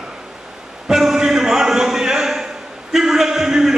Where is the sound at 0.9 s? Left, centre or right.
Centre.